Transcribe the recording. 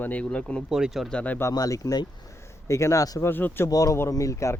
মানে এগুলোর কোনো পরিচর্যা নাই বা মালিক নাই। এখানে আশেপাশে হচ্ছে বড় বড় মিল।